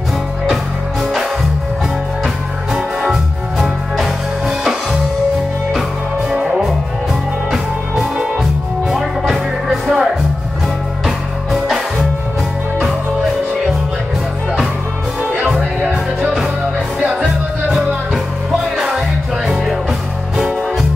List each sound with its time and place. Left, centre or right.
2.2 s music: centre
6.3 s music: centre
17.6 s music: centre